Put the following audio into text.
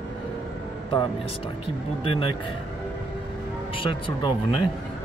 Tam jest taki budynek przecudowny.